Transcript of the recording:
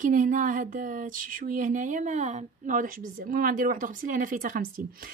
كاين هنا هاد الشيء شوية هنايا ما واضحش بزاف. المهم غندير 51 لأن فايته 50.